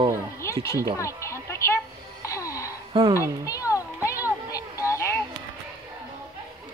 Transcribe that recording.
기침도 하고. My temperature? I feel a little bit better.